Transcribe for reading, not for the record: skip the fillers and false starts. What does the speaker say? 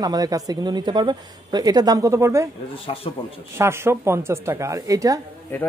আমাদের কাছ থেকে কিন্তু নিতে পারবে। তো এটার দাম কত পড়বে? এটা 750। 750 টাকা। আর এটা? এটা।